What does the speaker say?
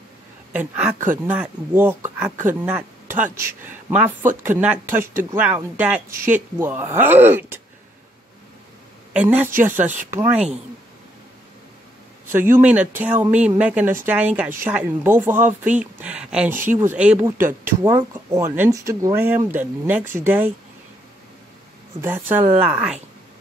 And I could not walk. I could not touch. My foot could not touch the ground. That shit will hurt. And that's just a sprain. So you mean to tell me Megan Thee Stallion got shot in both of her feet and she was able to twerk on Instagram the next day? That's a lie.